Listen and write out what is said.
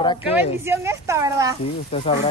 Qué bendición esta, ¿verdad? Sí, usted sabrá.